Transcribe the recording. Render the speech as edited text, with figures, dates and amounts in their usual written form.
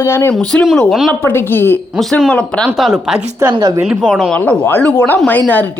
కానీ ముస్లింలు ఉన్నప్పటికీ ముస్లింల ప్రాంతాలు పాకిస్తాన్గా వెళ్ళిపోవడం వల్ల వాళ్ళు కూడా మైనారిటీ.